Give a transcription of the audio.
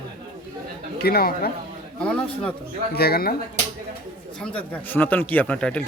কি নাম আপনার? আমার নাম সনাতন। জায়গার নাম? সামজাদ ঘাট। সনাতন কি আপনার টাইটেল?